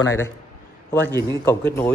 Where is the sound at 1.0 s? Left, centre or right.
Centre.